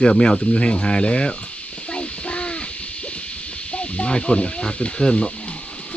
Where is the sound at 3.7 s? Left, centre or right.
Left.